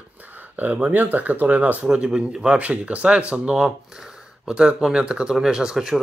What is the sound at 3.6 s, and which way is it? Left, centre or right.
Speech, centre.